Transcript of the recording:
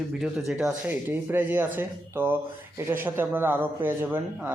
ভিডিওতে যেটা আছে এটাই প্রাইজে আছে। তো এটার সাথে আপনারা আরও পেয়ে যাবেন।